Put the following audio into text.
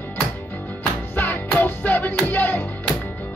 Psycho 78.